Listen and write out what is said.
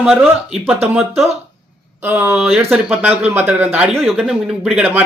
29, 2024ರಲ್ಲಿ ಮಾತಾಡಿರೋಂಥ audio ಇವಾಗ ನಿಮ್ಗೆ ಬಿಡುಗಡೆ.